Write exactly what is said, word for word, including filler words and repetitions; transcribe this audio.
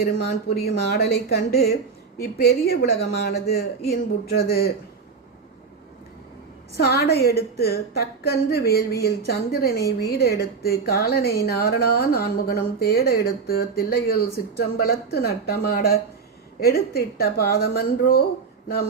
பெருமான் புரியும் ஆடலைக் கண்டு இப்பெரிய உலகமானது இன்புற்றது. சாட எடுத்து தக்கன்று வேள்வியில் சந்திரனை வீட எடுத்து காலனை நாரணா நான்முகனும் தேட எடுத்து தில்லையுள் சிற்றம்பலத்து நட்டமாட எடுத்திட்ட பாதமன்றோ நம்.